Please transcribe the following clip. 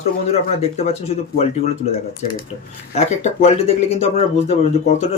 তো বন্ধুরা, আপনারা দেখতে পাচ্ছেন, শুধু কোয়ালিটিগুলো তুলে দেখাচ্ছে। এক একটা কোয়ালিটি দেখলে কিন্তু আপনারা বুঝতে পারবেন যে কতটা।